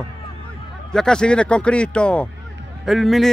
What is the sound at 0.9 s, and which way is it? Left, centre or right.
Speech, centre.